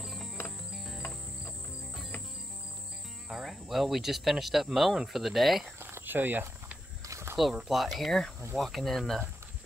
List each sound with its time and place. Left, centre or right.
0.0 s music: centre
3.3 s speech: centre
5.8 s cricket: right
6.0 s speech: right
7.1 s snake: right
7.6 s speech: centre